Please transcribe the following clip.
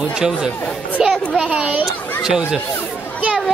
Joseph. Joseph. Joseph.